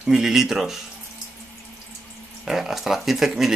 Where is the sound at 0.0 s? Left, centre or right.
Centre.